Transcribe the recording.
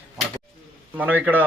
మనం ఇక్కడ.